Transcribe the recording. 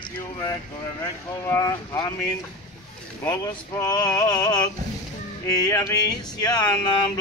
И у векове векова. Амин. Бог Господ и явися нам.